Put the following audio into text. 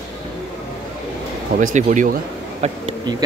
Obviously food ही होगा, but you.